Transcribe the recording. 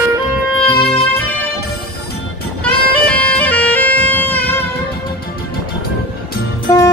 (no speech)